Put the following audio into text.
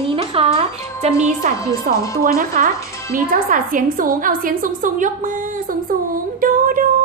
นี้นะคะ จะมีสัตว์อยู่2ตัวนะคะ มีเจ้าสัตว์เสียงสูง เอาเสียงสูงสูงยกมือสูงสูงโดโด